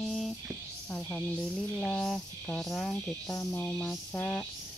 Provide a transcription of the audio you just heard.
Alhamdulillah, sekarang kita mau masak.